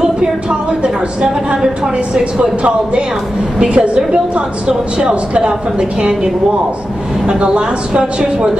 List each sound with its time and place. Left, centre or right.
0.0 s a sound: right
2.1 s speech: centre
2.6 s a woman's voice: right